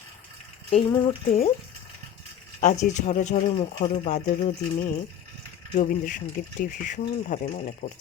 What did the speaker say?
এই মুহূর্তে আজ ঝড়ো ঝড়ো মুখর বাদর দিনে রবীন্দ্রসঙ্গীতটি ভীষণভাবে মনে পড়ছে।